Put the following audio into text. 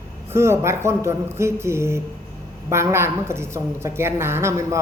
คือบัตรคนจนคือที่บางร้านมันก็สิส่งสแกนหน้านำแม่นบ่